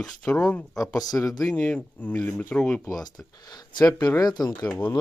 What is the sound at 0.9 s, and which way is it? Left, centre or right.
Speech, left.